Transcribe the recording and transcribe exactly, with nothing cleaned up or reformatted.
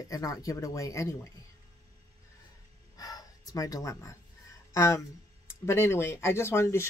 And not give it away anyway. It's my dilemma. Um, but anyway, I just wanted to show